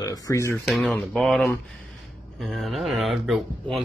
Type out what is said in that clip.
freezer thing on the bottom. And I don't know, about one.